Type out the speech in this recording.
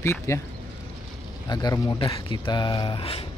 Ya, agar mudah kita.